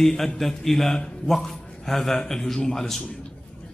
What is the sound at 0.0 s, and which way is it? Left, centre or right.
A man's voice, centre.